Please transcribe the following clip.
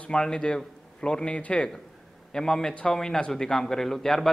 માળની જે ફ્લોરની છે એમાં મેં 6 મહિના સુધી કામ કરેલું. ત્યારબાદ.